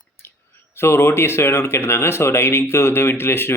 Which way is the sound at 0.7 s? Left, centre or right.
Left.